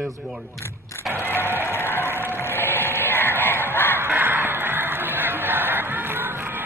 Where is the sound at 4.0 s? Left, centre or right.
Right.